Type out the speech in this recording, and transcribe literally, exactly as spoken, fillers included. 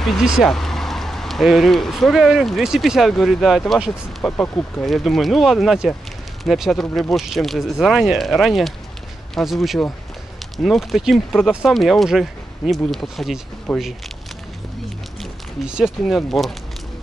пятьдесят. Я говорю, сколько? Я говорю, двести пятьдесят, говорит, да, это ваша покупка. Я думаю, ну ладно, на тебе на пятьдесят рублей больше, чем ты заранее, ранее озвучила. Но к таким продавцам я уже не буду подходить позже. Естественный отбор.